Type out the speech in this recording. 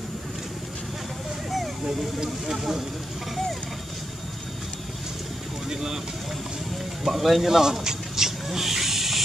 Bak lain je lah.